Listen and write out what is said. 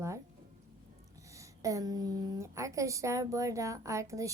Arkadaşlar bu arada arkadaş.